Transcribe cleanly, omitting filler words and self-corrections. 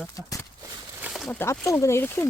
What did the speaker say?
맞다, 앞쪽은 그냥 이렇게.